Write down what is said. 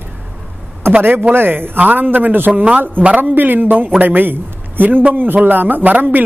அப்ப அதே போல ஆனந்தம் என்று சொன்னால் வரம்பில் இன்பம் உடைமை. இன்பம் சொல்லாம வரம்பில்.